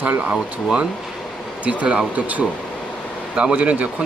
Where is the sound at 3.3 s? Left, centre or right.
Right.